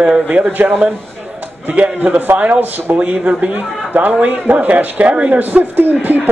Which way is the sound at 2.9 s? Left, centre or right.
Right.